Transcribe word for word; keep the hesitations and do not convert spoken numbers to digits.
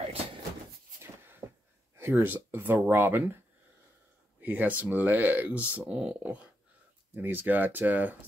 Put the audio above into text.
Right. Here's the Robin. He has some legs. Oh. And he's got uh,